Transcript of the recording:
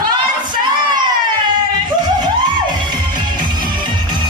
Concert!